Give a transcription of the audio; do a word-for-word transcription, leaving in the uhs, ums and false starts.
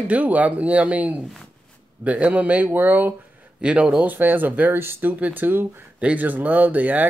Do. I mean, I mean, the M M A world, you know, those fans are very stupid too. They just love the action.